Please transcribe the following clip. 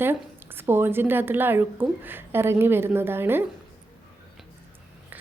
സ്പോഞ്ചിന്റെ അകത്തുള്ള അഴുക്കും ഇറങ്ങി വരുന്നതാണ്.